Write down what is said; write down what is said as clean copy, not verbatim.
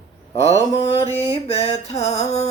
আমারই ব্যথা।